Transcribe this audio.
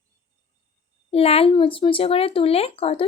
লাল মুচমুচে করে তুলে কত।